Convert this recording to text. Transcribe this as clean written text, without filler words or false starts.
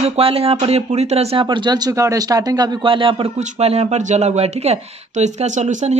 जो कॉइल है यहाँ पर ये पूरी तरह से यहाँ पर जल चुका है और स्टार्टिंग का भी कॉइल यहाँ पर कुछ कॉइल यहाँ पर जला हुआ है, ठीक है। तो इसका सोल्यूशन।